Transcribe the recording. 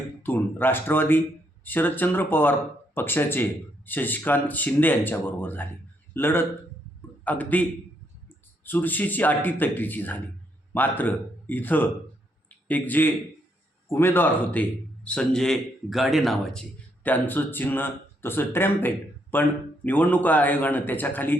तून राष्ट्रवादी शरदचंद्र पवार पक्षाचे शशिकांत शिंदे यांच्याबरोबर झाली. लढत अगदी चुरशीची, अटीतटीची झाली. मात्र इथं एक जे उमेदवार होते संजय गाडे नावाचे, त्यांचं चिन्ह तसं ट्रॅम्पेट, पण निवडणूक आयोगानं त्याच्याखाली.